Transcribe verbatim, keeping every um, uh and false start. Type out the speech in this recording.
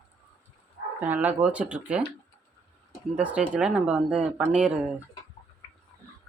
இப்போ நல்லா கோச்சிட்ருக்கு. இந்த ஸ்டேஜில் நம்ம வந்து பன்னீர்.